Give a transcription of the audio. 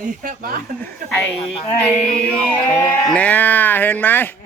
เนี่ยเห็นไหม